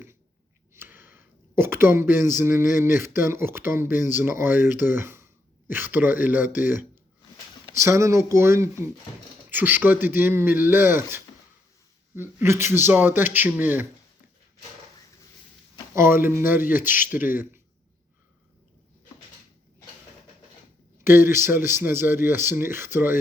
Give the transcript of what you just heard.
Oktan benzinini, neftdən oktan benzini ayırdı, ixtira elədi. Sənin o qoyun çuşqa dediyin millət Lütfüzadə kimi alimlər yetişdirib. Qeyri-səlis nəzəriyyəsini ixtira.